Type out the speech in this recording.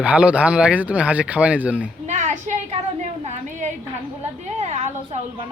ভালো ধান রাখেছি তুমি হাসি খাওয়ানোর জন্য। না, সেই কারণেও না, আমি এই ধানগুলা দিয়ে আলো চাউল বানাবো।